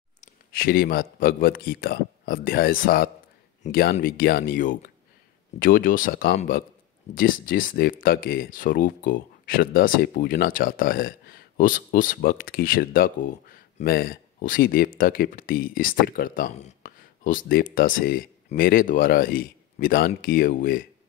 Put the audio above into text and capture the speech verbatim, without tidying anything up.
श्रीमद् भगवद गीता अध्याय सात, ज्ञान विज्ञान योग। जो जो सकाम भक्त जिस जिस देवता के स्वरूप को श्रद्धा से पूजना चाहता है, उस उस भक्त की श्रद्धा को मैं उसी देवता के प्रति स्थिर करता हूँ। उस देवता से मेरे द्वारा ही विधान किए हुए।